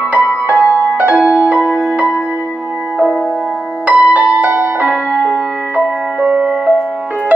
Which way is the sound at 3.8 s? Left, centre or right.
Right.